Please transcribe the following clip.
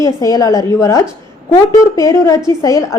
செயலாளர் யுவராஜ், கோட்டூர் பேரூராட்சி செயல்.